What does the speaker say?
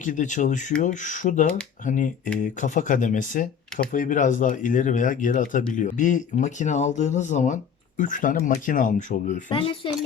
Şekilde çalışıyor. Şu da hani kafa kademesi. Kafayı biraz daha ileri veya geri atabiliyor. Bir makine aldığınız zaman 3 tane makine almış oluyorsunuz. Ben de söyleyeyim.